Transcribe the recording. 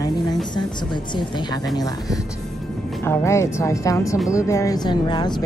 99 cents, so let's see if they have any left. All right, so I found some blueberries and raspberries.